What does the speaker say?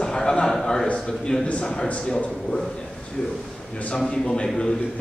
I'm not an artist, but you know, this is a hard scale to work in too. You know, some people make really good